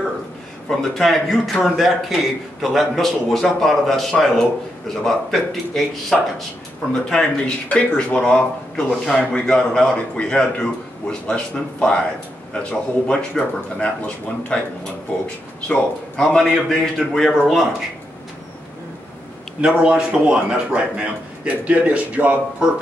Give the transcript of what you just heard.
Earth. From the time you turned that key till that missile was up out of that silo is about 58 seconds. From the time these speakers went off till the time we got it out, if we had to, was less than 5. That's a whole bunch different than Atlas 1, Titan 1, folks. So, how many of these did we ever launch? Never launched a one, that's right, ma'am. It did its job perfectly.